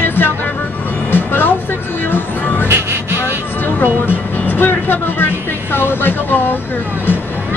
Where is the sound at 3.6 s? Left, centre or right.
Left.